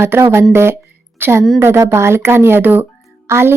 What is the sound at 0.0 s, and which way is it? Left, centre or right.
A woman's voice, right.